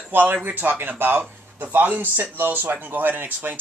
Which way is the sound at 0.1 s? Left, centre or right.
Right.